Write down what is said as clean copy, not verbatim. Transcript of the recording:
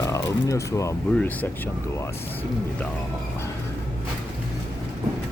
음료수와 물 섹션도 왔습니다.